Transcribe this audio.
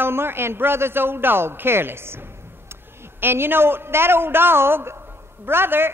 Elmer and Brother's old dog, Careless. And you know, that old dog, Brother.